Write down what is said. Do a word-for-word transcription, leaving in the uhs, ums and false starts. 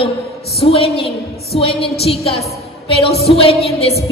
Sueñen, sueñen, chicas, pero sueñen despiertas.